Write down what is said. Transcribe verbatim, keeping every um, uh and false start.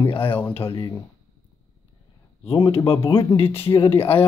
Eier unterlegen. Somit überbrüten die Tiere die Eier.